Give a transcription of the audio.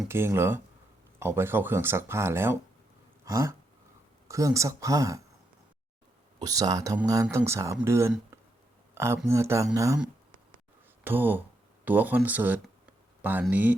เกงเหรอ เอาไปเข้าเครื่องซักผ้าแล้ว ฮะ เครื่องซักผ้า อุตส่าห์ทำงานตั้ง3 เดือน อาบเหงื่อต่างน้ำ โธ่ ตั๋วคอนเสิร์ต ป่านนี้